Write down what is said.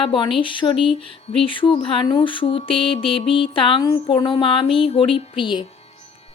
Baneshwari বৃষভানুসুতে Devi তাং প্রণমামি হরিপ্রিয়ে।